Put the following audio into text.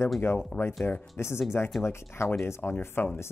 There we go, right there. This is exactly like how it is on your phone. This